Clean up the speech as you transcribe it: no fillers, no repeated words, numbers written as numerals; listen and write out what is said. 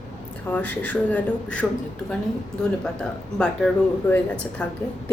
খাওয়া শেষ হয়ে গেল। ভীষণ একটুখানি ধনে পাতা বাটারও রয়ে গেছে, থাকে।